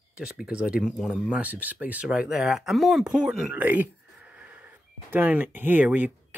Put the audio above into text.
Just because I didn't want a massive spacer out there. And more importantly, down here where you